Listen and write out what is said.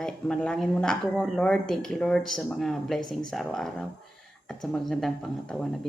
Manalangin muna ako, Lord. Thank you, Lord, sa mga blessings sa araw-araw at sa magandang pangatawan na.